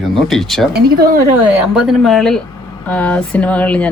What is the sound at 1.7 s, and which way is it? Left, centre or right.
Speech, centre.